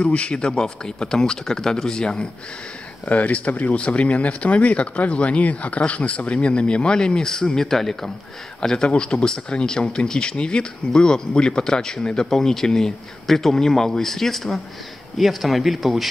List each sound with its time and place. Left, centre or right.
0.0 s speech: left
3.1 s speech: left; by 8.1 s centre
8.5 s speech: centre